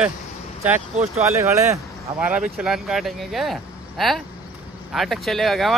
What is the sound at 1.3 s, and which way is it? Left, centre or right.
Speech, centre.